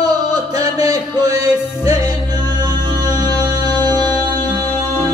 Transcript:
Όταν έχω εσένα.